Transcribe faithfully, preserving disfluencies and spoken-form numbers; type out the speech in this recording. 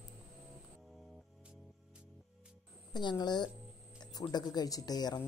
അപ്പോൾ ഞങ്ങൾ ഫുഡൊക്കെ കഴിച്ചിട്ട് ഇറങ്ങും.